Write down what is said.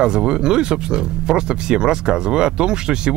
Ну и, собственно, просто всем рассказываю о том, что сегодня